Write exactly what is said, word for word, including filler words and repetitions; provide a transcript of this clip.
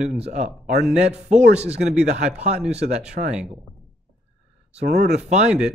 Newtons up. Our net force is gonna be the hypotenuse of that triangle. So in order to find it,